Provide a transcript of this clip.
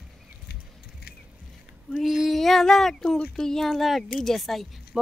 ఉయ్యాల టుంగుటుయ్యాల డీజే సాయి.